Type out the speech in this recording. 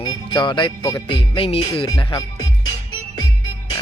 จอได้ปกติไม่มีอืดนะครับ